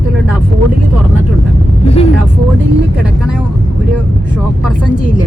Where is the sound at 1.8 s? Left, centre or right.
Centre.